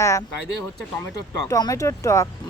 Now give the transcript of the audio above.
তাই দিয়ে হচ্ছে টমেটোর টক। টমেটোর টক।